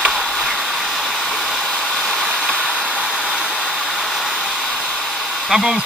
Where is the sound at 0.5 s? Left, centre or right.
Centre.